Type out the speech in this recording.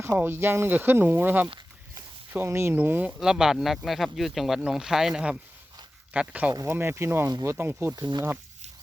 เขาอีกอย่างหนึ่งก็คือหนูนะครับ ช่วงนี้หนูระบาดหนักนะครับ อยู่จังหวัดหนองคายนะครับ กัดเข่าพ่อแม่พี่น้องนี่ว่าต้องพูดถึงนะครับ